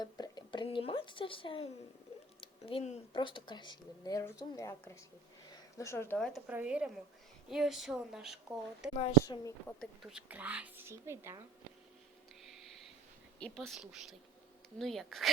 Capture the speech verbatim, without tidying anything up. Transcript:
При- Приймати це все. Він просто красивий. Не розумний, а красивий. Ну що ж, давайте перевіримо. І ось о наш котик. Знаю, що мій котик дуже красивий, да? І послушний. Ну як.